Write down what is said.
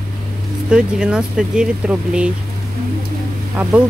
199 рублей. А был